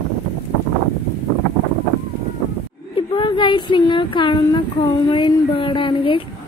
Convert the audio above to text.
ഇപ്പോൾ ഗൈസ് നിങ്ങൾ കാണുന്ന കോമൺ ബേർഡാണ് ഗൈസ്.